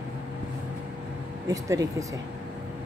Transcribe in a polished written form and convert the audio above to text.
इस तरीके से।